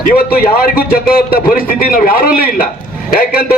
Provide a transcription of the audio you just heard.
ಇವತ್ತು ಯಾರಿಗೂ ಜಗ್ಗಂತ ಪರಿಸ್ಥಿತಿ ನಾವು ಯಾರಲ್ಲೂ ಇಲ್ಲ. ಯಾಕಂತ.